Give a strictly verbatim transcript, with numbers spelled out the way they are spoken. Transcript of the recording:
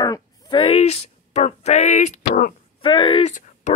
Burnt face, burnt face, burnt face.